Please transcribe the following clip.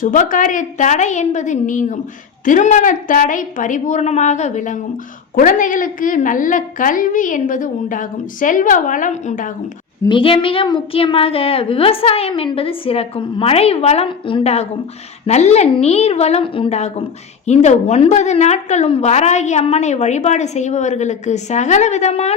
சுபகாரிய தடை என்பது நீங்கும். திருமண தடை பரிபூர்ணமாக விளங்கும். குழந்தைகளுக்கு நல்ல கல்வி என்பது உண்டாகும். செல்வ வளம் உண்டாகும். மிக மிக முக்கியமாக விவசாயம் என்பது சிறக்கும். மழை வளம் உண்டாகும். நல்ல நீர் வளம் உண்டாகும். இந்த 9 நாட்களும் வாராகி அம்மனை வழிபாடு செய்பவர்களுக்கு சகல விதமான